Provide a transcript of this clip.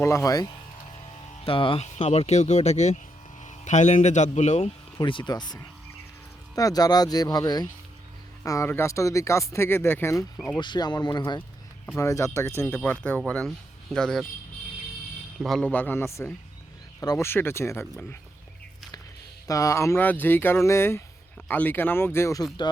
বলা হয়। তা আবার কেউ কেউ এটাকে থাইল্যান্ডের জাত বলেও পরিচিত আছে। তা যারা যেভাবে, আর গাছটা যদি কাছ থেকে দেখেন অবশ্যই আমার মনে হয় আপনারা এই জাতটাকে চিনতে পারতেও পারেন। যাদের ভালো বাগান আছে তারা অবশ্যই এটা চিনে থাকবেন। তা আমরা যেই কারণে আলিকা নামক যে ওষুধটা।